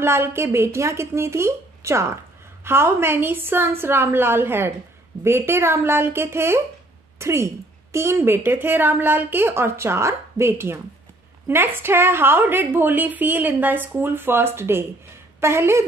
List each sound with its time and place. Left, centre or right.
0.0 s a woman's voice: right